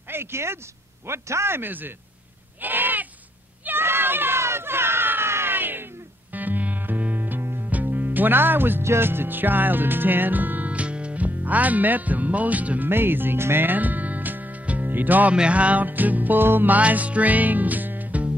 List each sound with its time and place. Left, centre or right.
0.1 s a man's voice: right
1.7 s music: right
2.6 s goat: right
3.6 s a sound: right
6.3 s music: right
7.7 s speech: right
10.7 s music: right
12.8 s speech: right
13.7 s music: right
14.9 s speech: right
15.3 s music: right